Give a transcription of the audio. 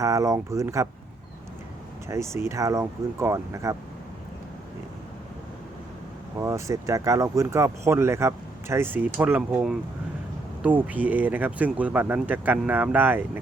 ารองพื้นครับ ใช้สีทารองพื้นก่อนนะครับ พอเสร็จจากการรองพื้นก็พ่นเลยครับ ใช้สีพ่นลำโพง ตู้ PA นะครับ ซึ่งคุณสมบัตินั้นจะกันน้ำได้นะ